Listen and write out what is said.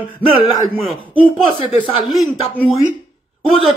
nan live mwen an. Ou panse Desalin t ap mouri? Ou panse yo.